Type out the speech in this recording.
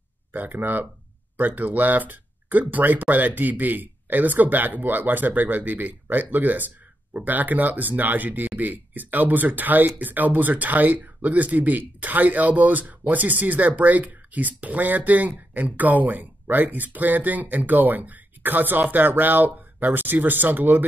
Backing up, break to the left. Good break by that DB. Hey, let's go back and watch that break by the DB, right? Look at this. We're backing up. This is Najee DB. His elbows are tight. His elbows are tight. Look at this DB. Tight elbows. Once he sees that break, he's planting and going, right? He's planting and going. He cuts off that route. My receiver sunk a little bit.